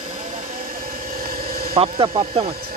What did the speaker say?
পাপ্তা, পাপ্তা মাছ।